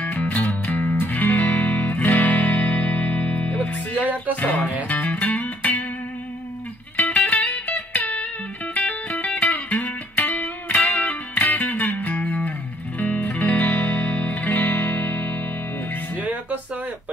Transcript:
やっぱ艶やかさはね、艶やかさはやっぱ